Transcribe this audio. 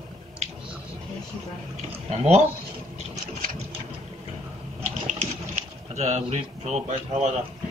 안 먹어? 가자, 우리 저거 빨리 자러 가자.